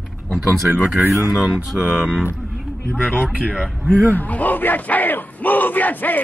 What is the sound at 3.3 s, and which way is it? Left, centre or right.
Speech, centre.